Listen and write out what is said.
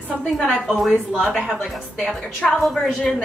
Something that I've always loved, they have like a travel version,